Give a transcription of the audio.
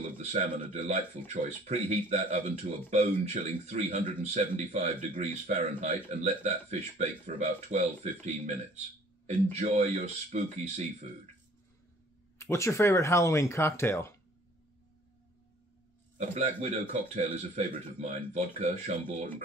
Of the salmon a delightful choice. Preheat that oven to a bone-chilling 375 degrees Fahrenheit and let that fish bake for about 12-15 minutes. Enjoy your spooky seafood. What's your favorite Halloween cocktail? A Black Widow cocktail is a favorite of mine. Vodka, Chambord, and